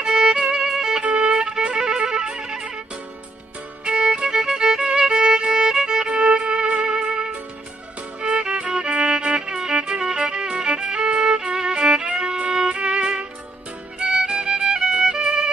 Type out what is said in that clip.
(no speech)